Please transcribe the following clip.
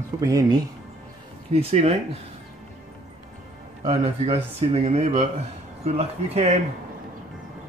Put my hand there. Can you see anything? I don't know if you guys can see anything in there, but good luck if you can.